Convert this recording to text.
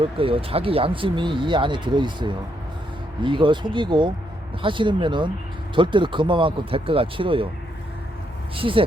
거예요. 자기 양심이 이 안에 들어있어요. 이걸 속이고 하시면은 절대로 그만큼 대가가 치러요. 시세.